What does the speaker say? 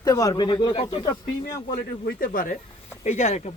পারবেন এগুলো কতটা প্রিমিয়াম কোয়ালিটির হইতে পারে। এই যে আরেকটা।